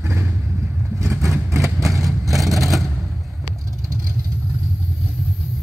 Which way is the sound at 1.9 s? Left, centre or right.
Right.